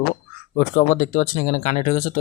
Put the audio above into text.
Wait করার পর দেখতে পাচ্ছেন এখানে কানেক্ট হয়ে গেছে। তো।